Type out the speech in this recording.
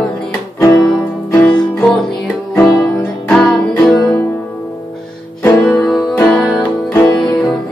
Only one, only one I knew. You are the only.